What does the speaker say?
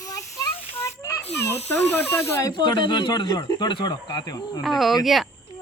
మొత్తం కొట్టకు, అయిపోతుంది. చూడు చూడు చూడు చూడు చూడు కాతే. हो गया.